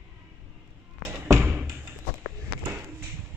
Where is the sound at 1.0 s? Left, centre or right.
Right.